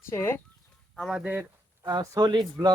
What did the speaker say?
হচ্ছে আমাদের solid block.